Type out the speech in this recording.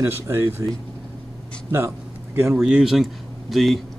Minus AV. Now, again, we're using the